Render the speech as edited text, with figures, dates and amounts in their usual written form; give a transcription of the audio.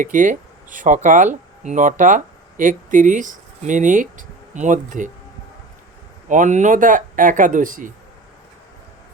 থেকে সকাল 9টা 31 মিনিট মধ্যে। অন্নদা একাদশী।